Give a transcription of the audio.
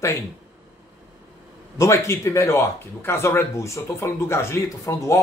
tem numa equipe melhor, que no caso a Red Bull, se eu estou falando do Gasly, estou falando do